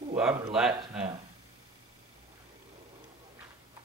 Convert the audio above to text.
Ooh, I'm relaxed now.